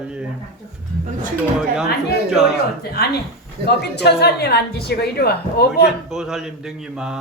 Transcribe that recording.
또 아니, 양숙자 아니 거기 처사님 앉으시고 이리 와. 5번. 유진 보살님 등이.